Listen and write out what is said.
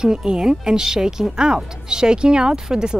In and shaking out. Shaking out for this.